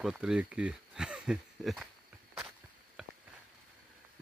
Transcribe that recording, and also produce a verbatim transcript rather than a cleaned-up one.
Encontrei aqui.